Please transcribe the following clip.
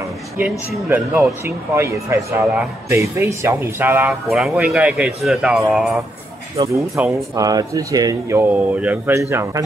烟熏人肉青花椰菜沙拉、北非小米沙拉，博览会应该也可以吃得到咯。那如同之前有人分享。